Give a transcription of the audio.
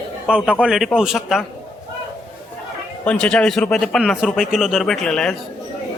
पावटा क्वालिटी पाहू शकता. 45 रुपये ते 50 रुपये किलो दर भेटलेला आहे आज.